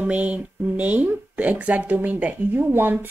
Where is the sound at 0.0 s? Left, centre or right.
Centre.